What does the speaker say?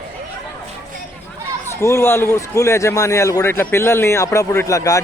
School వాళ్ళు, school యాజమాన్యాలు కూడా ఇట్లా పిల్లల్ని అప్పుడప్పుడు ఇట్లా.